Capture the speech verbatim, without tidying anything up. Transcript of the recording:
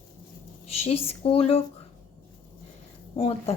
Шість кульок. От.